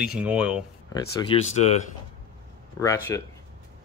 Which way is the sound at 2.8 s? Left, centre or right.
Centre.